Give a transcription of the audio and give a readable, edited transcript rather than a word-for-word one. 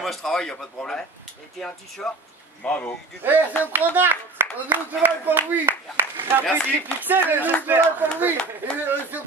Moi je travaille, y a pas de problème. Ouais. Et puis un t-shirt. Bravo. Eh, c'est un connard. On nous travaille pour lui. Merci. Pixel, j'espère. Pour lui. Et c'est